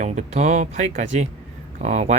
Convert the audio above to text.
0부터 파이까지.